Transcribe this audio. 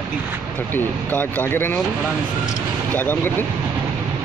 30। कहाँ कहाँ के रहने वाले? क्या काम करते हैं?